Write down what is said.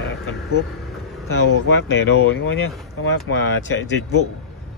Phần cốp tha hồ các bác để đồ các bác nhé. Các bác mà chạy dịch vụ.